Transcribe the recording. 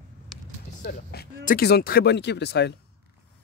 T'es seul. Tu sais qu'ils ont une très bonne équipe, l'Israël.